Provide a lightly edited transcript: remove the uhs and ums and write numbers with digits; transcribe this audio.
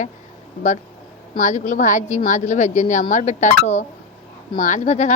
এবার মাছগুলো ভাজছি, মাছগুলো ভেজে নিয়ে আমার বেটা তো মাছ ভাজা।